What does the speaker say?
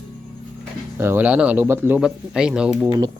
Wala na, lubat-lubat. Ay, nabubunot.